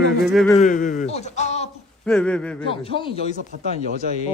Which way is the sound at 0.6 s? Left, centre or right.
Left.